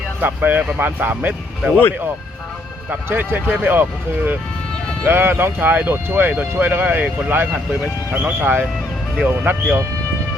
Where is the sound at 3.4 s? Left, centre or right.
Right.